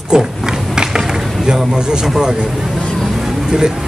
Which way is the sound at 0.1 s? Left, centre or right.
Centre.